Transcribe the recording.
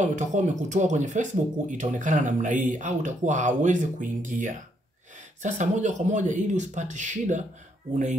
Utakuwa umekutoa kwenye Facebook, itaonekana namna hii, au utakuwa hauwezi kuingia. Sasa moja kwa moja, ili usipate shida, una